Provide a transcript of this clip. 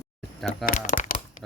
แล้วก็